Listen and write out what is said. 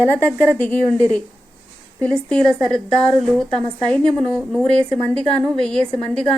దగ్గర దిగియుండిరి. ఫిలిష్తీయుల సర్దారులు తమ సైన్యమును 100 మందిగాను 1000 మందిగాను.